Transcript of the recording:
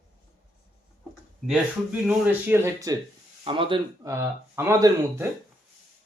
There should be no racial hatred আমাদের মধ্যে।